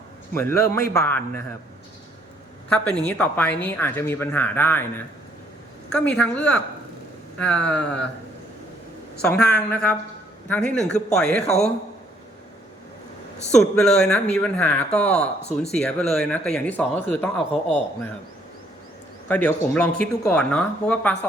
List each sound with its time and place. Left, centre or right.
0.3 s speech: centre
2.6 s speech: centre
9.2 s speech: centre
11.4 s speech: left
13.5 s speech: centre
19.3 s speech: centre